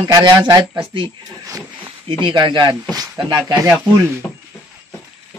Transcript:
Karyawan saya pasti ini kawan-kawan, tenaganya full.